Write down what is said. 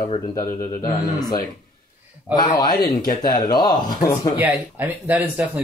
And da da da da da. And I was like, wow, I didn't get that at all. Yeah, I mean, that is definitely